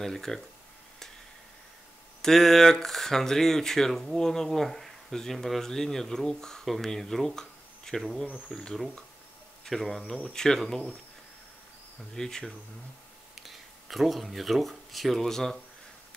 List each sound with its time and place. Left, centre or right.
0.0 s speech: centre
2.2 s speech: centre
9.7 s speech: centre
12.2 s speech: centre
13.4 s speech: centre